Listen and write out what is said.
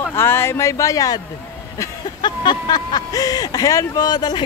Ay may bayad. Ayan po talaga.